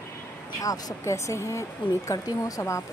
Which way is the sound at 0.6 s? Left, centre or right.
Left.